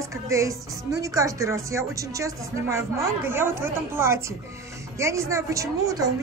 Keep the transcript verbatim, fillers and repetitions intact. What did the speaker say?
Когда я, ну не каждый раз, я очень часто снимаю в Манго, я вот в этом платье. Я не знаю почему-то у меня.